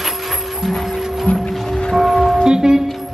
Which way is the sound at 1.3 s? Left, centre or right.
Left.